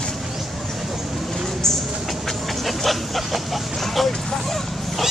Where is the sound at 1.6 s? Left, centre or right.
Centre.